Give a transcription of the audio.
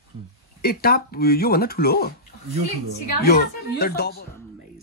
ए, top योभन्दा ठुलो हो। यो ठुलो हो। यो तर डबल।